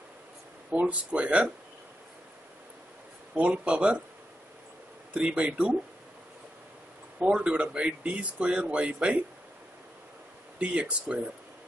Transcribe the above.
Whole square whole power 3 by 2 whole divided by d square y by dx square.